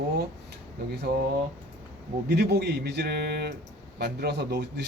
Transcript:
여기서 뭐 미리 보기 이미지를 만들어서.